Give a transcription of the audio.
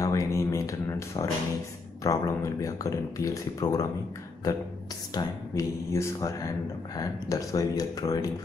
Have any maintenance or any problem will be occurred in PLC programming, that time we use for hand. That's why we are providing.